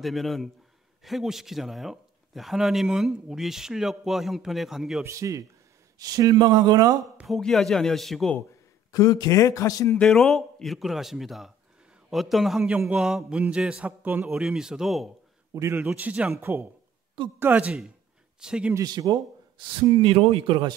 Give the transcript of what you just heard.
되면은 해고시키잖아요. 하나님은 우리의 실력과 형편에 관계없이 실망하거나 포기하지 아니하시고 그 계획하신 대로 이끌어 가십니다. 어떤 환경과 문제, 사건, 어려움이 있어도 우리를 놓치지 않고 끝까지 책임지시고 승리로 이끌어 가십니다.